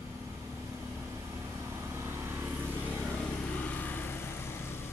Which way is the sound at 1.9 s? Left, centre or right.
Right.